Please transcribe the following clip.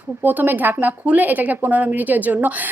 প্রথমে ঢাকনা খুলে এটাকে 15 মিনিটের জন্য।